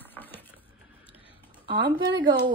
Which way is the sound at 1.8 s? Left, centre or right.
Centre.